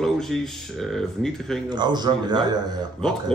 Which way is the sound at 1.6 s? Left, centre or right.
Centre.